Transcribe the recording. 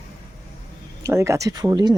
ওদের গাছে ফুলই নেই।